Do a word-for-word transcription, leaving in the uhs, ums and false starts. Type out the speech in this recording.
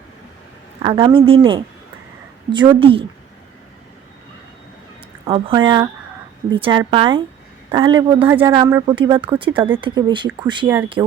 আগামী দিনে যদি অভয়া বিচার পায়, তাহলে বোধহয় যারা আমরা প্রতিবাদ করছি তাদের থেকে বেশি খুশি আর কেউ।